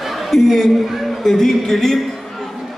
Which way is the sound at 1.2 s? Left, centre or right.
Centre.